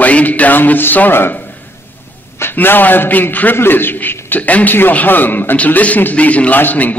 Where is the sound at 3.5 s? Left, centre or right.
Left.